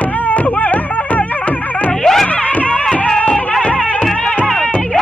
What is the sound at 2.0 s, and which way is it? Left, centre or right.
Music, centre.